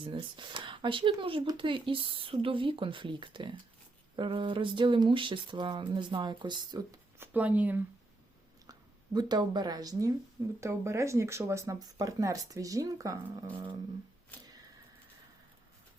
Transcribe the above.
Бізнес. А ще тут можуть бути і судові конфлікти, розділ имущества, не знаю, якось от в плані. Будьте обережні, якщо у вас в партнерстві жінка.